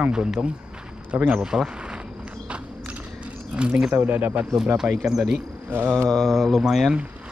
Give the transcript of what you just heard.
Kurang beruntung, tapi nggak apa-apa lah. Yang penting kita udah dapat beberapa ikan tadi, lumayan.